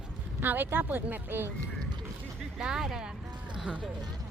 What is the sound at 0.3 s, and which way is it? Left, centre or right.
Speech, right.